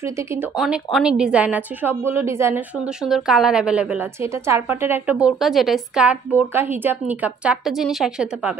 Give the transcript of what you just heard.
কিন্তু অনেক অনেক ডিজাইন আছে, সবগুলো ডিজাইনের সুন্দর সুন্দর কালার অ্যাভেলেবেল আছে। এটা চার পাটের একটা বোরকা, যেটা স্কার্ট, বোরকা, হিজাব, নিকাব চারটা জিনিস একসাথে পাবেন।